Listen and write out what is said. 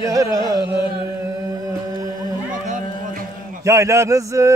Yaraları. Yaylanızı.